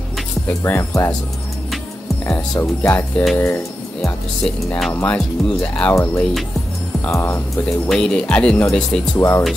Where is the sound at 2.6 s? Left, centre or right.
Left.